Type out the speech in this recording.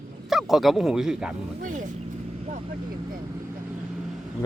จักข้อยก็บ่ฮู้วิธีการมัน อุ้ย ว่าเขาดีแท้